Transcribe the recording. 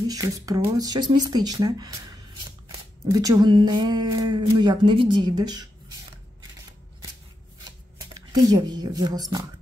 Щось про щось містичне, від чого не, ну як, не відійдеш. Ти є в його снах.